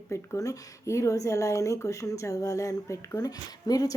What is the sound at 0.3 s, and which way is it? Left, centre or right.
A woman's voice, left.